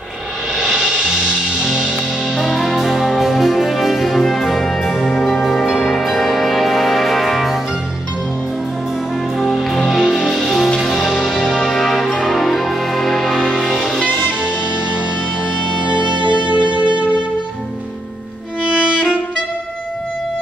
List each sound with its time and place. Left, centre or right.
0.6 s music: centre
9.4 s music: centre
14.0 s music: right
18.7 s violin: right